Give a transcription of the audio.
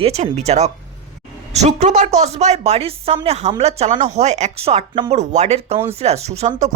দিয়েছেন বিচারক। শুক্রবার কসবায় বাড়ির সামনে হামলা চালানো হয় 108 নম্বর ওয়ার্ডের কাউন্সিলর সুশান্ত।